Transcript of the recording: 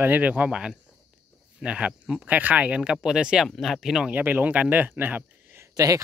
ในเรื่องความหวาน นะครับคล้ายๆกันกับโพแทสเซียมนะครับ พี่น้องอย่าไปหลงกันเด้อนะครับ จะให้